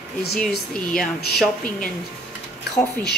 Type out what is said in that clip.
Is use the shopping and coffee.